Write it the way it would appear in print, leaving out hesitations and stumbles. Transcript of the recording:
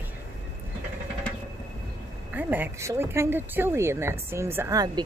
I'm actually kind of chilly, and that seems odd.